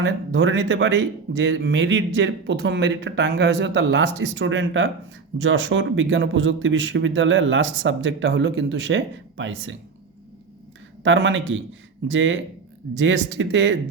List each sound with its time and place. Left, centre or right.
0.0 s speech: right
11.0 s speech: right